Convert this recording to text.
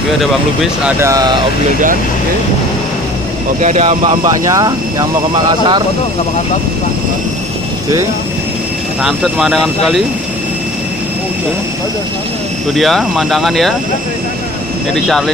Oke, ada Bang Lubis, ada Om Wildan. Oke. Oke, ada mbak-mbaknya yang mau ke Makassar. Oke. Sunset pemandangan sekali. Oke. Itu dia pemandangan ya. Ini di Charlie.